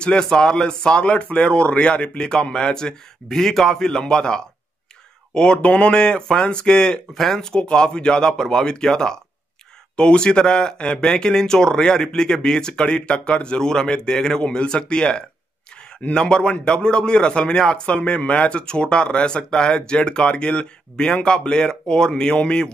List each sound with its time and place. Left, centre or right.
0.0 s a man's voice: centre